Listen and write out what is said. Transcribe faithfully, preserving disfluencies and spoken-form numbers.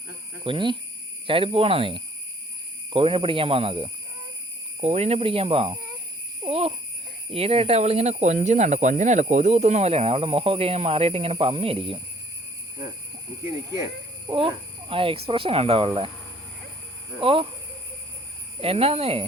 കുഞ്ഞി ചാടി പോകണോ നീ? കോഴിനെ പിടിക്കാൻ പോകാൻ നോക്ക്, കോഴിനെ പിടിക്കാൻ പോവാം. ഓ, ഈയിടെയായിട്ട് അവളിങ്ങനെ കൊഞ്ചുന്നുണ്ട്. കൊഞ്ചനല്ല, കൊതു കുത്തുന്ന പോലെയാണ്. അവളുടെ മുഖമൊക്കെ ഇങ്ങനെ മാറിയിട്ട് ഇങ്ങനെ പമ്മിയിരിക്കും. നിക്കേ നിക്കേ. ഓ, ആ എക്സ്പ്രഷൻ കണ്ടോ അവളുടെ? ഓ, എന്നാന്നേ.